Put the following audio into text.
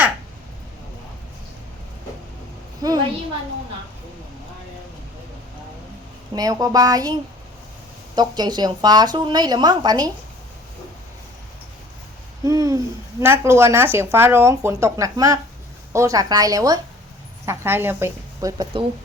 แมวก็บายิ่ง ตกใจเสียงฟ้าสู้ในละมั้งป่านนี้ น่ากลัวนะ เสียงฟ้าร้องฝนตกหนักมาก โอ้สากคลายแล้วเว้ย สากคลายแล้วไปเปิดประตู